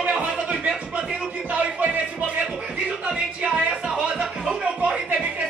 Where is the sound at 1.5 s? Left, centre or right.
Right; by 5.3 s centre.